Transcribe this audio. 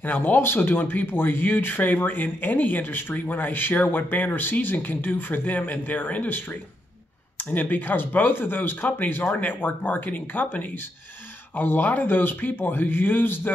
And I'm also doing people a huge favor in any industry when I share what Banner Season can do for them and their industry. And then because both of those companies are network marketing companies, a lot of those people who use